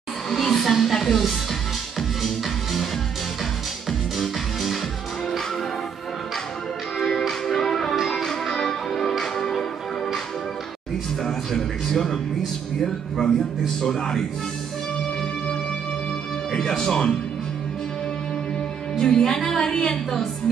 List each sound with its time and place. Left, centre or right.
0.3 s music: centre
4.2 s music: centre
7.0 s music: centre
11.2 s music: centre
12.8 s a sound: centre
16.5 s a woman's voice: centre
19.0 s a woman's voice: centre